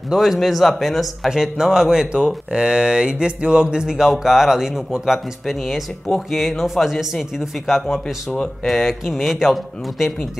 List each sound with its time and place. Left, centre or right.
0.1 s speech: centre
1.3 s speech: centre
8.6 s speech: centre